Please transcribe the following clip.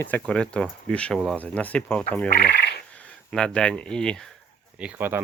І це корито більше влазить. Насипав там його на день і хвата.